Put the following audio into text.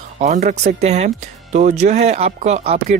On रख सकते हैं। तो जो है आपका आपके।